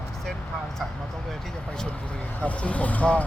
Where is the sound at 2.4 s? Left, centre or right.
Left.